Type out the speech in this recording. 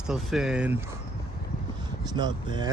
The fan. It's not bad.